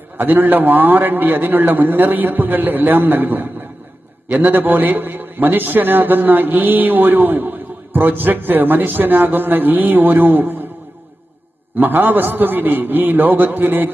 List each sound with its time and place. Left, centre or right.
0.2 s a man's voice: right
11.8 s a man's voice: right